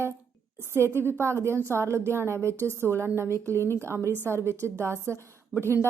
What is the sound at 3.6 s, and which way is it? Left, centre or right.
Speech, left.